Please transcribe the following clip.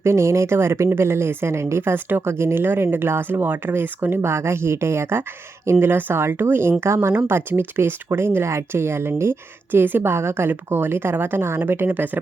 నేనైతే వరిపిండి బిళ్ళలు వేసానండి. ఫస్ట్ ఒక గిన్నెలో 2 గ్లాసులు వాటర్ వేసుకొని బాగా హీట్ అయ్యాక ఇందులో సాల్ట్, ఇంకా మనం పచ్చిమిర్చి పేస్ట్ కూడా ఇందులో యాడ్ చేయాలండి. చేసి బాగా కలుపుకోవాలి. తర్వాత నానబెట్టిన పెసర.